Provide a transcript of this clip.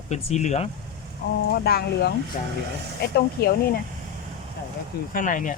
เป็นสีเหลือง อ๋อ ด่างเหลือง ด่างเหลือง ไอ้ตรงเขียวนี่นะ ใช่ก็คือข้างในเนี่ย